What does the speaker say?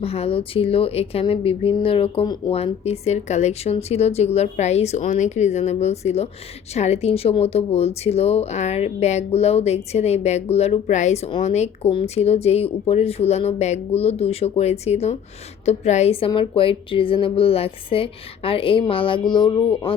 ভালো ছিল। এখানে বিভিন্ন রকম ওয়ান পিসের কালেকশন ছিল, যেগুলোর প্রাইস অনেক রিজনেবল ছিল, 350 মতো বলছিল। আর ব্যাগগুলোও দেখছেন, এই ব্যাগগুলোরও প্রাইস অনেক কম ছিল। যেই উপরে ঝুলানো ব্যাগগুলো 200 করেছিল। তো প্রাইস আমার কোয়াইট রিজনেবল লাগছে। আর এই মালাগুলোরও।